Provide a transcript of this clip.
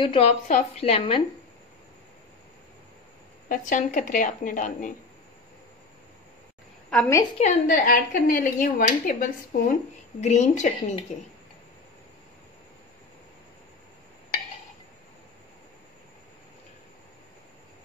Drops of lemon, बस चंद कतरे आपने डालने हैं। अब मैं इसके अंदर ऐड करने लगी हूँ 1 टेबलस्पून ग्रीन चटनी के।